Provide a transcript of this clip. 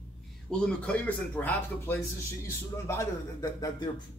And perhaps the places that they're